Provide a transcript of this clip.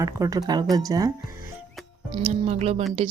ಮಾಡಿಕೊಟ್ರು ಕಾಳುಗೊಜ್ಜ. ನನ್ನ ಮಗಳು ಬಂಟಿ.